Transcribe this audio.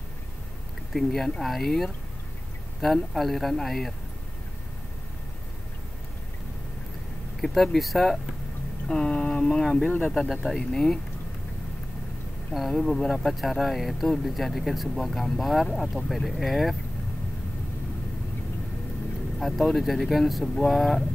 ketinggian air, dan aliran air. Kita bisa mengambil data-data ini melalui beberapa cara, yaitu dijadikan sebuah gambar atau PDF, atau dijadikan sebuah